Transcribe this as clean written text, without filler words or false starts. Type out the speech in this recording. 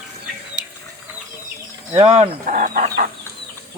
Ayan.